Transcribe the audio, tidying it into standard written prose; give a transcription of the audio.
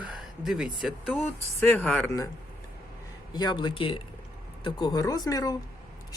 Дивіться, тут все гарно. Яблуки такого розміру.